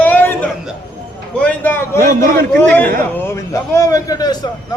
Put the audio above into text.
Govinda Govinda Govinda Namo Venkateswara.